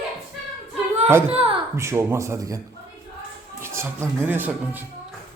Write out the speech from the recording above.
Hadi. Bir şey olmaz, hadi gel. Git saklan. Nereye saklanacaksın?